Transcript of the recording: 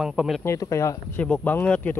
Pemiliknya itu kayak sibuk banget gitu.